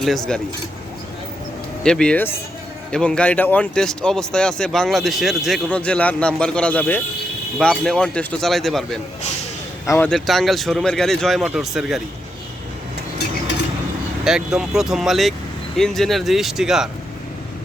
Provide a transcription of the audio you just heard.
Less গাড়ি, ABS, এবং গাড়িটা অন টেস্ট অবস্থায় আছে। বাংলাদেশের যে কোনো জেলার নাম্বার করা যাবে বা আপনি অন টেস্টও চালাইতে পারবেন। আমাদের টাঙ্গাইল শোরুমের গাড়ি, জয় মোটরসের গাড়ি, একদম প্রথম মালিক। ইঞ্জিনের যে স্টিকার।